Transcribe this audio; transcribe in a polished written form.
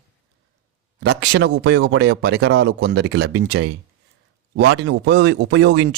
రక్షణకు ఉపయోగపడే పరికరాలు కొందరికి లభించాయి. వాటిని ఉపయోగించు.